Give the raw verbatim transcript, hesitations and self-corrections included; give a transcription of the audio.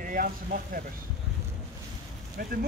Nigeriaanse machthebbers. Met de